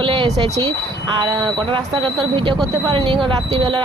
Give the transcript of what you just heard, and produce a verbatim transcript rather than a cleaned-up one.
চলে এসেছি। আর গোটা রাস্তাটা তো ভিডিও করতে পারিনি, রাত্রিবেলা।